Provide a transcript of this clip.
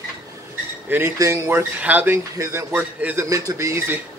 Anything worth having isn't meant to be easy.